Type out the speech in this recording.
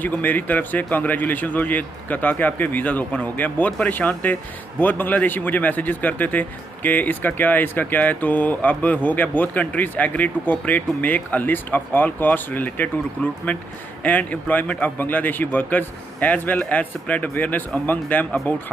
को मेरी तरफ से कंग्रेचुलेशन हो, ये कहा कि आपके वीज़ा ओपन हो गए हैं। बहुत परेशान थे, बहुत बांग्लादेशी मुझे मैसेजेस करते थे कि इसका क्या है, इसका क्या है, तो अब हो गया। Both countries agree to cooperate to make a list of all cost related to recruitment and employment of Bangladeshi workers as well as spread awareness among them about।